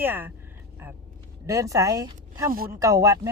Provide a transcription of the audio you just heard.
เดินสายทำบุญเก้าวัดแหม